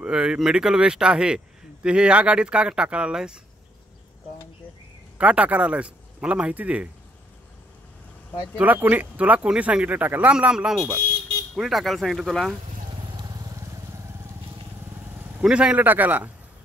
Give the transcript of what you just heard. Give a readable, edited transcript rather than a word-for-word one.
Medical waste आहे ते हे ह्या गाडीत का टाकायला आलायस? का टाकायला आलायस मला माहिती दे. तुला कोणी सांगितलं टाकायला? लांब लांब लांब उभा. कुणी टाकायला सांगितलं तुला? कुणी सांगितलं टाकायला?